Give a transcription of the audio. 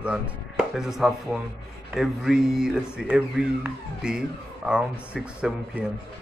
And let's just have fun every, let's see, every day around 6 7 p.m.